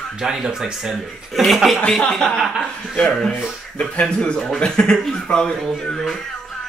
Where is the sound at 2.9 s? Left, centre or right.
Centre.